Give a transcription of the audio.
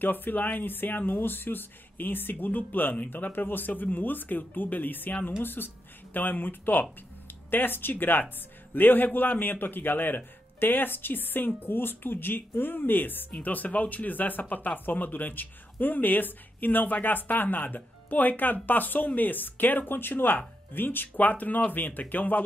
Offline, sem anúncios, em segundo plano. Então dá para você ouvir música, YouTube ali sem anúncios, então é muito top. Teste grátis. Leia o regulamento aqui, galera. Teste sem custo de um mês. Então você vai utilizar essa plataforma durante um mês e não vai gastar nada. Pô, Ricardo, passou um mês, quero continuar. R$ 24,90, que é um valor